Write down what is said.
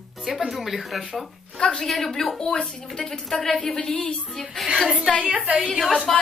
Все подумали хорошо. Как же я люблю осень, вот эти вот фотографии в листьях, Константинова.